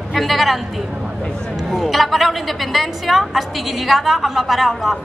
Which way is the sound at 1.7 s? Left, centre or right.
Centre.